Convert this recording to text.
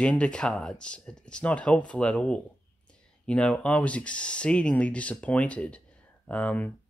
Agenda cards. It's not helpful at all. You know, I was exceedingly disappointed